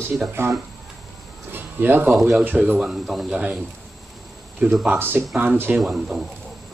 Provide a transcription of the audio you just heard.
斯特丹有一個好有趣嘅運動，就係叫做白色單車運動。